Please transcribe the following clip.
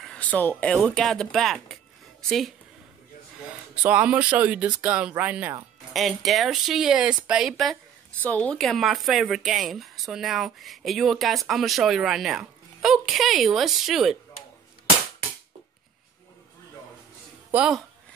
So, and look at the back. See? So I'm gonna show you this gun right now. And there she is, baby. So look at my favorite game. So now, and you guys, I'm gonna show you right now. Okay, let's shoot it. Well,